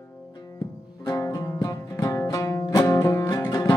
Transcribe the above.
(no speech)